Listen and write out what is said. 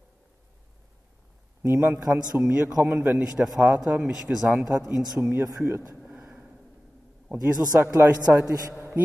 Niemand kann zu mir kommen, wenn nicht der Vater mich gesandt hat, ihn zu mir führt. Und Jesus sagt gleichzeitig,